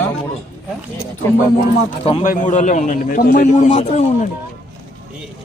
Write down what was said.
93 మాత్రం. 93 వాళ్ళే ఉండండి. 93 మాత్రమే ఉండండి.